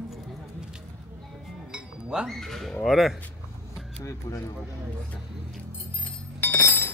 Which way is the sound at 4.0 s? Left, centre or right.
Left.